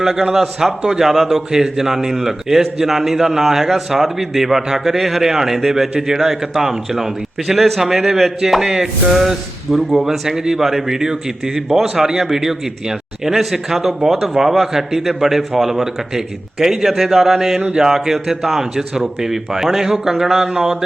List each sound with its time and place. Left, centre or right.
0.0 s a man's voice: centre